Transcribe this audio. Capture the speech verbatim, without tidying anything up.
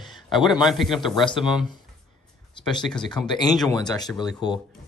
I wouldn't mind picking up the rest of them, especially because they come, the angel one's actually really cool.